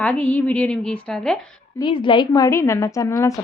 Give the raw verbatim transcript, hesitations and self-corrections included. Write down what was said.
ಹಾಗೆ ಈ ವಿಡಿಯೋ ನಿಮಗೆ ಇಷ್ಟ ಆದರೆ ಪ್ಲೀಸ್ ಲೈಕ್ ಮಾಡಿ, ನನ್ನ ಚಾನಲ್ನ.